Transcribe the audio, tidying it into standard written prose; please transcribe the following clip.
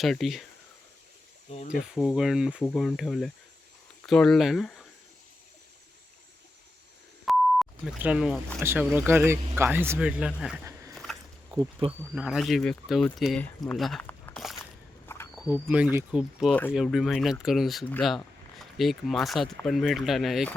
साठी ते फुगवून फुगवून ठेवलंय, तोडलंय ना. मित्रांनो, अशा प्रकारे काहीच भेटलं नाही. खूप नाराजी व्यक्त होते मला. खूप म्हणजे खूप. एवढी मेहनत करून सुद्धा एक मासा पण भेटला नाही. एक.